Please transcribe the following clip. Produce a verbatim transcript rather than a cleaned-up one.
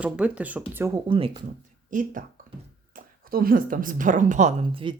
Зробити, щоб цього уникнути. І так, хто в нас там з барабаном? Дві.